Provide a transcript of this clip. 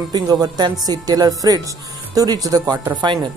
Jumping over 10th seed Taylor Fritz to reach the quarterfinal.